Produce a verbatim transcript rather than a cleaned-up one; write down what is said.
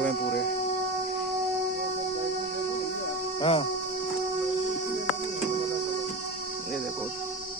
हुए पूरे। हाँ ये देखो।